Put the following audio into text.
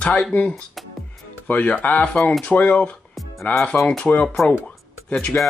Titans for your iPhone 12 and iPhone 12 Pro. Catch you guys.